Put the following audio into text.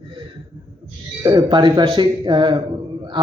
পারিপার্শ্বিক।